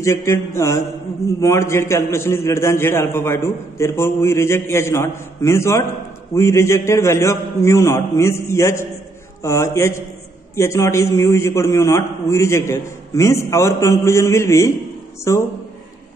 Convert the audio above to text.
Rejected mod z calculation is greater than z alpha by 2, therefore we reject h naught. Means what? We rejected value of mu naught, means h naught is mu is equal to mu naught, we rejected. Means our conclusion will be, so.